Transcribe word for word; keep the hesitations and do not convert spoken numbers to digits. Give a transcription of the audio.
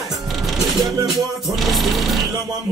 The girl them want on me still real and one.